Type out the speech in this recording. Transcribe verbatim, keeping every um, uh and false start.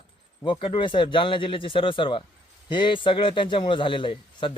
व कडुळे साहेब, जालना जिल्ह्याचे सर्व सर्व, हे सगळं त्यांच्यामुळे झालेलं आहे सध्या.